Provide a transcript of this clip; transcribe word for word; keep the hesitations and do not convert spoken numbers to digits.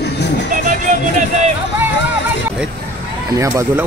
आहेत आणि या बाजूला.